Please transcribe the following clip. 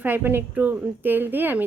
fry প্যানে একটু তেল দিয়ে আমি